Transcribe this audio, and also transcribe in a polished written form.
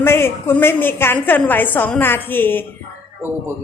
ไม่คุณไม่มีการเคลื่อนไหว2 นาที โอ้